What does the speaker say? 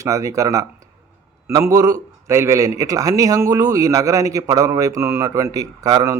ఆధునీకరణ, Namburu railway line, ఇట్లా అన్ని హంగులు ఈ నగరానికి పడమర వైపున ఉన్నటువంటి కారణం.